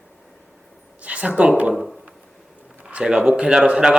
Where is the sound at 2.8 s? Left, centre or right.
Right.